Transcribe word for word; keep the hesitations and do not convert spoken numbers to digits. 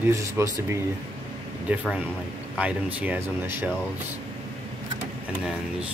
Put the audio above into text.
These are supposed to be different like items he has on the shelves, and then these.